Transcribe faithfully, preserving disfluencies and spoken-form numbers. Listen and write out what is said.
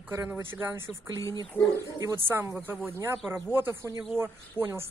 Карену Вачагановичу в клинику. И вот с самого того дня, поработав у него, понял, что